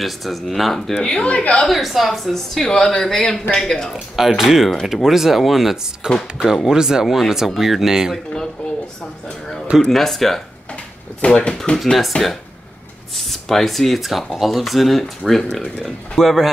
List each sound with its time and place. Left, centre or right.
0.0 s speech: centre
0.9 s speech: centre
1.7 s speech: centre
3.9 s speech: centre
9.8 s speech: centre
11.2 s speech: left
11.8 s speech: centre
13.1 s speech: centre